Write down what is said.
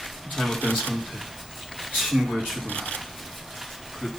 잘못된 선택, 친구의 죽음, 그.